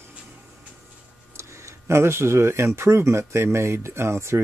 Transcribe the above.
Now this is an improvement they made through